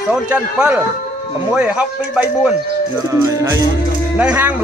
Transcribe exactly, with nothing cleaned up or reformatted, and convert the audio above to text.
សូន្យប្រាំពីរ ប្រាំមួយ ប្រាំមួយ ប្រាំពីរ បី បួន ហ្នឹងហើយ ហើយ នៅហាង។